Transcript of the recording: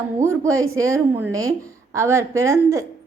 ஊர் போய் சேரும் முன்னே அவர் பிறந்து.